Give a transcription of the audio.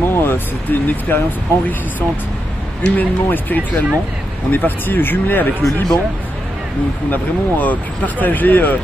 C'était une expérience enrichissante humainement et spirituellement. On est parti jumelé avec le Liban, donc on a vraiment pu partager.